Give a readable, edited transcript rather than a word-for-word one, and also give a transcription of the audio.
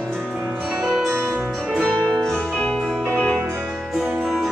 (no speech)